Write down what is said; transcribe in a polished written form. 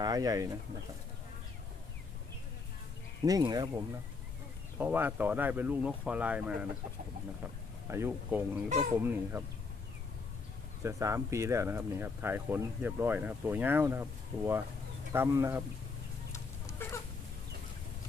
ขาใหญ่นะครับ นิ่งนะครับผมนะ เพราะว่าต่อได้เป็นลูกนกคอลายมานะครับผมนะครับ อายุกงนี้ก็ผมนี่ครับ จะ3 ปีแล้วนะครับนี่ครับถ่ายขนเรียบร้อยนะครับ ตัวเง้านะครับ ตัวตั้มนะครับ